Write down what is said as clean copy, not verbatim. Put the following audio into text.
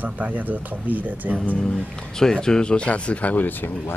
上大家都同意的这样子。所以就是说，下次开会的前5。